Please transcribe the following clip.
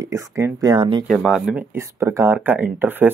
Screen पे आने के बाद में इस प्रकार का इंटरफेस।